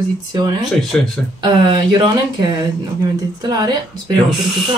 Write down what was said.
Posizione. Sì. Joronen, che è ovviamente titolare, speriamo per tutto.